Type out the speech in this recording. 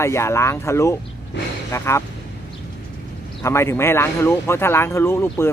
อย่าล้างทะลุ นะครับ ทำไมถึงไม่ให้ล้างทะลุ เพราะถ้าล้างทะลุลูกปืน